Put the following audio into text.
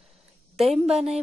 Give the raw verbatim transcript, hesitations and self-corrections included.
تٔمۍ بنٲے۔